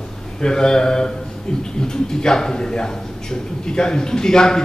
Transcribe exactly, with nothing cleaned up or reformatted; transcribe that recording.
Per, eh, in, in tutti i campi delle arti, cioè in tutti, in tutti i campi.